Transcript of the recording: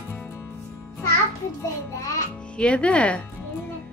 எதை?